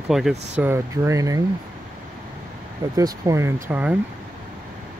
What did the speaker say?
Like it's draining at this point in time.